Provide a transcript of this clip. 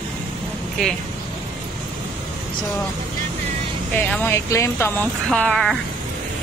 Okay. So, okay, among i-claim to among car.